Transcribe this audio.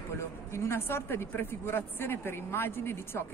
In una sorta di prefigurazione per immagine di ciò che